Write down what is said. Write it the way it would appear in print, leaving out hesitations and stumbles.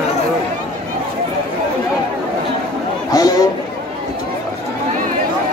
Hello.